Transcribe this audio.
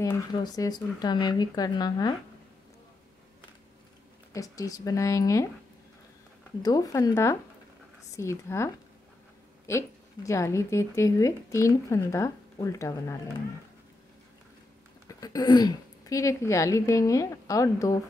Same process उल्टा में भी करना है। स्टिच बनाएंगे, 2 फंदा सीधा, एक जाली देते हुए 3 फंदा उल्टा बना लेंगे। फिर एक जाली देंगे और 2।